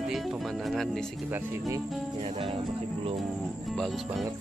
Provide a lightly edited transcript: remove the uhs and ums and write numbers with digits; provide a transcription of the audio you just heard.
Jadi pemandangan di sekitar sini ini ada masih belum bagus banget.